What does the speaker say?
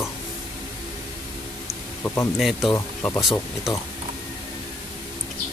Papump nito, papasok ito.